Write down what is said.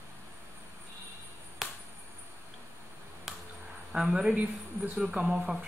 I'm worried if this will come off after